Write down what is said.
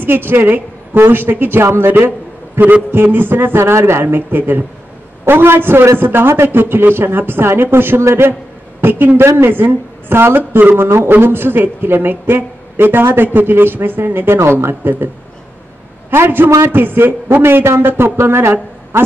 Geçirerek koğuştaki camları kırıp kendisine zarar vermektedir. O hal sonrası daha da kötüleşen hapishane koşulları Tekin Dönmez'in sağlık durumunu olumsuz etkilemekte ve daha da kötüleşmesine neden olmaktadır. Her cumartesi bu meydanda toplanarak